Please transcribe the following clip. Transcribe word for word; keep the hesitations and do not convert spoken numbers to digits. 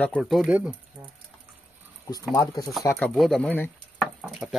Já cortou o dedo? Já. Acostumado com essas facas boas da mãe, né? Até